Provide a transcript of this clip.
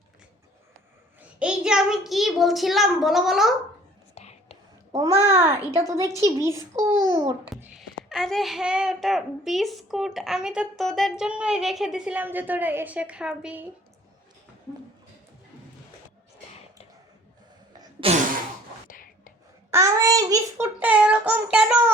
এই যে আমি কি বলছিলাম, বলো বলো। ওমা, এটা তো দেখছি বিস্কুট। আরে হ্যাঁ, ওটা বিস্কুট। আমি তো তোদের জন্যই রেখে দিছিলাম যে তোরা এসে খাবি। আরে এই বিস্কুটটা এরকম কেন?